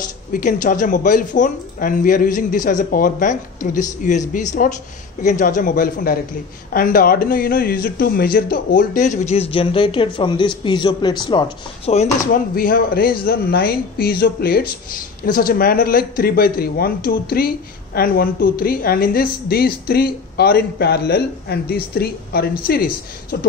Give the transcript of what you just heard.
We can charge a mobile phone, and we are using this as a power bank through this USB slots. We can charge a mobile phone directly. And the Arduino Uno used to measure the voltage which is generated from this piezo plate slots. So in this one we have arranged the 9 piezo plates in such a manner like 3 by 3, 1 2 3 and 1 2 3, and in this these 3 are in parallel and these 3 are in series. So